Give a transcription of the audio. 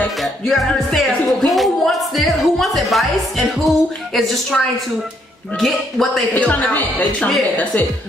You gotta understand who wants this, who wants advice, and who is just trying to get what they feel out. They trying to vent. That's it.